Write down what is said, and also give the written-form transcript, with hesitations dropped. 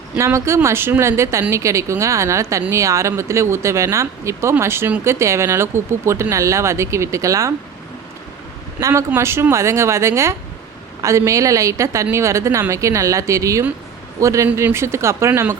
நமக்கு மஷ்ரூம்லேருந்தே தண்ணி கிடைக்குங்க. அதனால் தண்ணி ஆரம்பத்திலே ஊற்ற வேணாம். இப்போது மஷ்ரூமுக்கு தேவையான அளவுக்கு உப்பு போட்டு நல்லா வதக்கி விட்டுக்கலாம். நமக்கு மஷ்ரூம் வதங்க வதங்க அது மேலே லைட்டாக தண்ணி வர்றது நமக்கே நல்லா தெரியும். ஒரு 2 நிமிஷத்துக்கு அப்புறம் நமக்கு.